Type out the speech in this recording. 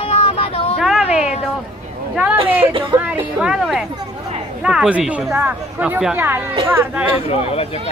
Già la vedo, Mari, guarda dov'è. Là, Position. Seduta, con gli occhiali, guarda.